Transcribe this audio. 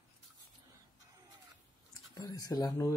Parece las nubes.